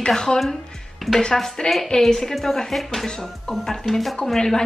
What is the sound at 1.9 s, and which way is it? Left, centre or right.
A woman's voice, centre.